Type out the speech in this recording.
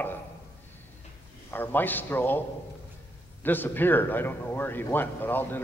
Our maestro disappeared. I don't know where he went, but I'll